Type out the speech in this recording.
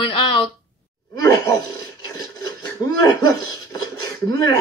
Out.